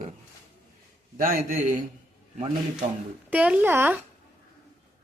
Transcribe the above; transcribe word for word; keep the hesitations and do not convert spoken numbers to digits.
இதான் இது மண்ணுளி பாம்பு. தெரில.